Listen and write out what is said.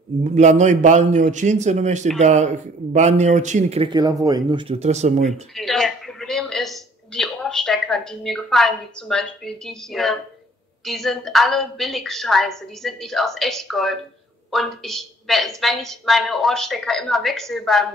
La noi balneocin se numește, dar balneocin cred că e la voi, nu știu, trebuie să mă uit. Das Problem ist, die Ohrstecker, die mir gefallen, wie zum Beispiel die hier, die sind alle billig Scheiße, die sind nicht aus Echtgold. Und wenn ich meine Ohrstecker immer wechsle beim